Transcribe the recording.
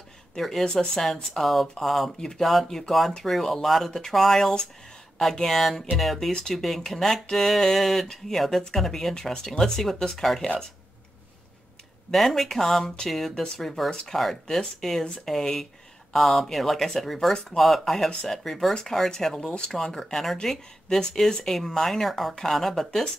There is a sense of you've gone through a lot of the trials. Again, you know, these two being connected, you know, that's going to be interesting. Let's see what this card has. Then we come to this reverse card. This is a, you know, like I said, reverse, well, I have said reverse cards have a little stronger energy. This is a minor arcana, but this